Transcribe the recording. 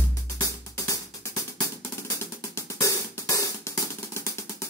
(no speech)